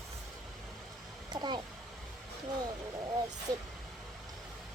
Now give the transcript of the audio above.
ก็ได้ นี่เลย10